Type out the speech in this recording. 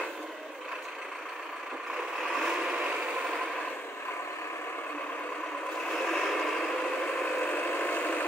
(no speech)